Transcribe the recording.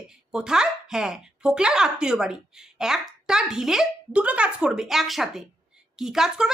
কোথায়? হ্যাঁ, ফোকলার আত্মীয় বাড়ি। একটা ঢিলে দুটো কাজ করবে একসাথে। কি কাজ করবে?